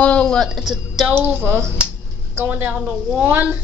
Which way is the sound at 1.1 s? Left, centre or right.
Right.